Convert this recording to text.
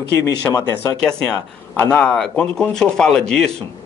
O que me chama a atenção é que assim, quando o senhor fala disso,